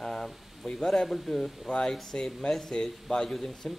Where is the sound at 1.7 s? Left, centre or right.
Left.